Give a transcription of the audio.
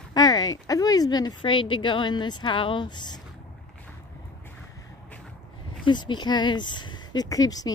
Alright, I've always been afraid to go in this house just because it creeps me